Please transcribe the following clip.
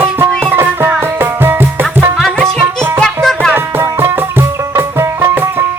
রইলা না। আচ্ছা, মানুষের কি এত রাগ হয়?